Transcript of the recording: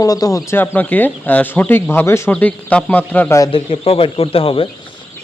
মূলত হচ্ছে আপনাকে সঠিকভাবে সঠিক তাপমাত্রাটা এদেরকে প্রোভাইড করতে হবে।